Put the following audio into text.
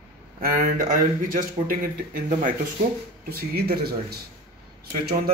And I will be just putting it in the microscope to see the results. Switch on the